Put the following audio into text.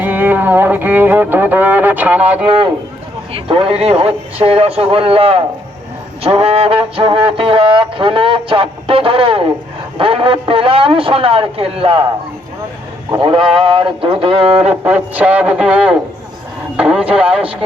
মুরগির দুধের ছানা দিয়ে তৈরি হচ্ছে রসগোল্লা। যুবক যুবতীরা খেলে চাপটে ধরে বলবে পেলাম সোনার কেল্লা। ঘোড়ার দুধের পেচ্ছাপ দিয়ে ফ্রিজে আইসক্রিম।